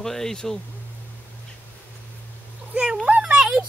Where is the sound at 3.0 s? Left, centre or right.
Centre.